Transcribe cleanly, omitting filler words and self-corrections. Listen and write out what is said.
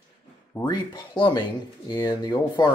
Replumbing in the old farm.